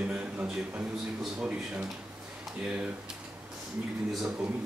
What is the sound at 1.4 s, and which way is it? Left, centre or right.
Speech, centre.